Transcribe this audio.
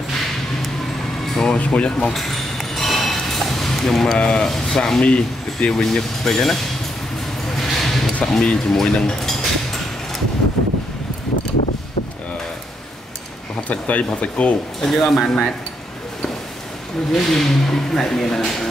ចូលឈ្ងុយហ៎បងខ្ញុំសាមីកាទៀវវិញញឹកពេកហ្នឹងណាសាមីជាមួយនឹងប្រហិតសាច់ត្រីប្រហិតសាច់គោ យើងអត់ប៉ុន្មានម៉ែត្រ យើងមានពីរផ្នែកមាន។